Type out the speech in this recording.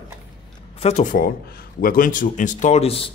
First of all, we're going to install this